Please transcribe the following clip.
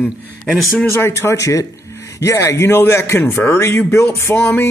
And as soon as I touch it, yeah, you know that converter you built for me?